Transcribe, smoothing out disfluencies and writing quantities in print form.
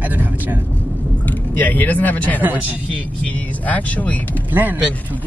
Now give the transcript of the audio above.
I don't have a channel. Yeah, he doesn't have a channel, which he's actually been.